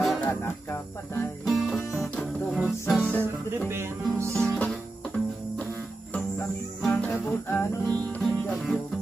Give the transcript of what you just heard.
Nakapatay tungod sa self-defense. Kami mga Bulano.